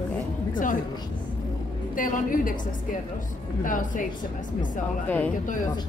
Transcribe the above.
Teillä on 9. kerros. Tämä on 7., missä ollaan. Ja toi on se.